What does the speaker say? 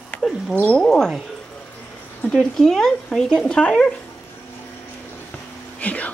Good boy. I'll do it again. Are you getting tired? Here you go.